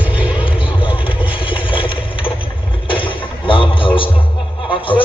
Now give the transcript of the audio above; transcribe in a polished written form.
नाम था उसका।